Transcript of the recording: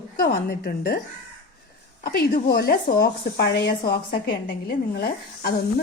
ഒക്കെ വന്നിട്ടുണ്ട്. അപ്പോൾ ഇതുപോലെ സോക്സ്, പഴയ സോക്സ് ഒക്കെ ഉണ്ടെങ്കിൽ നിങ്ങൾ അതൊന്ന്